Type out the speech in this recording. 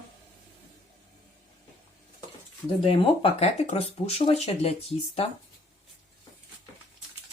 Додаємо пакетик розпушувача для тіста.